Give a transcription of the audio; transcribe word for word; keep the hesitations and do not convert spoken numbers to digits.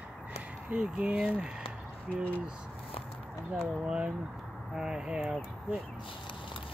Again, here's another one I have written.